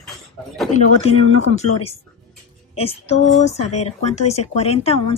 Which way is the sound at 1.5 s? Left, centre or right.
Centre.